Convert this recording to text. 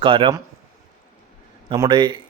നമസ്കാരം. നമ്മുടെ